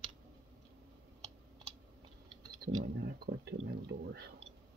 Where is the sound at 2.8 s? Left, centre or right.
Right.